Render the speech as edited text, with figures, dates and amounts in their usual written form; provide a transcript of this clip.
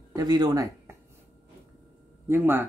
Cái video này. Nhưng mà.